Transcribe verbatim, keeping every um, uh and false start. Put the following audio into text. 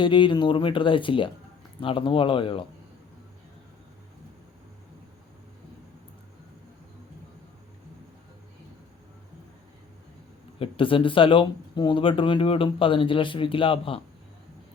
ഒരു ഇരുന്നൂറ് മീറ്റർ തയ്ച്ചില്ല, നടന്നു പോകാനുള്ള വഴിയുള്ളൂ. എട്ട് സെൻറ്റ് സ്ഥലവും മൂന്ന് ബെഡ്റൂമിന്റെ വീടും പതിനഞ്ച് ലക്ഷം രൂപയ്ക്ക് ലാഭമാണ്.